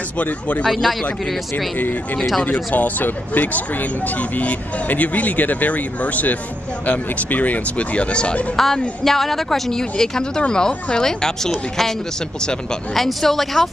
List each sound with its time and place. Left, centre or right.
0.2 s speech: left
0.7 s speech: centre
2.1 s speech: centre
2.4 s speech: left
8.5 s speech: centre
12.9 s speech: centre